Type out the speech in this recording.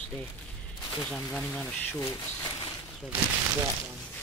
There, because I'm running out of shorts, so I just bought one.